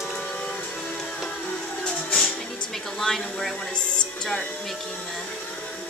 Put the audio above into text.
I need to make a line on where I want to start making the